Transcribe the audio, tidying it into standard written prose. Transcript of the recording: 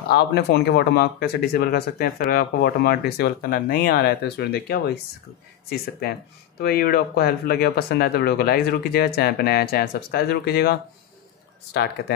आप अपने फ़ोन के वाटरमार्क कैसे डिसेबल कर सकते हैं। फिर अगर आपको वाटरमार्क डिसेबल करना नहीं आ रहा है तो इस वीडियो देख के वही सीख सकते हैं। तो ये वीडियो आपको हेल्प लगे, पसंद आए तो वीडियो को लाइक ज़रूर कीजिएगा, चैनल पर नया चैनल सब्सक्राइब जरूर कीजिएगा। स्टार्ट करते हैं।